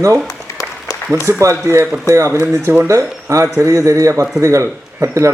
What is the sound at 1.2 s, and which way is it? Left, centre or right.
A man's voice, right.